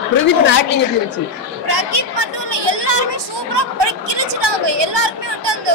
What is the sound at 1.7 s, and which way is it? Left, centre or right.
Chatter, right.